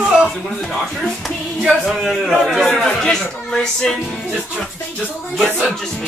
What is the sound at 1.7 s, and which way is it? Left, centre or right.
A man's voice, centre.